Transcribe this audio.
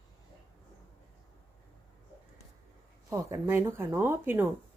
พ้อกันใหม่เนาะค่ะเนาะพี่น้อง